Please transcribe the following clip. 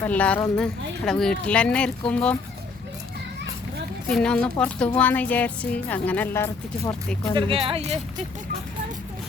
എല്ലാവരും ഒന്ന് ഇവിടെ വീട്ടിൽ തന്നെ ഇരിക്കുമ്പം പിന്നെ ഒന്ന് പുറത്ത് പോവാന്ന് വിചാരിച്ച് അങ്ങനെ എല്ലാവർക്കും പുറത്തേക്ക് വന്നു.